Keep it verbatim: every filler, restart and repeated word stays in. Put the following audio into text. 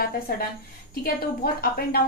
जाता है सडन, ठीक है, तो बहुत up and down.